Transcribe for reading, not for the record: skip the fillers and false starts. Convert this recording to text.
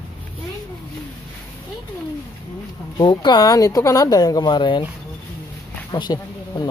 Bukan, itu kan ada yang kemarin. Masih.